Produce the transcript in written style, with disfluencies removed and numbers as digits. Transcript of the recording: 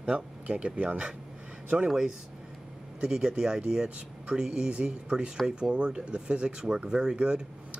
No, can't get beyond that. So anyways, I think you get the idea. It's pretty easy, pretty straightforward. The physics work very good.